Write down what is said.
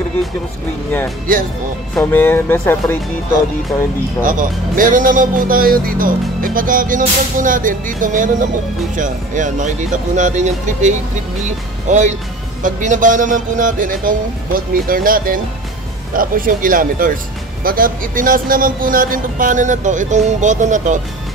Segregate yung screen niya. Yes po. So may separate dito, dito, and dito. Opo. Meron naman po tayo dito. Eh pagka kinontrol po natin dito, meron naman po siya. Ayan, makikita po natin yung trip A, trip B, oil. Pag binaba naman po natin itong voltmeter natin, tapos yung kilometers. Pagka itinaas naman po natin itong panel na to, itong button na to,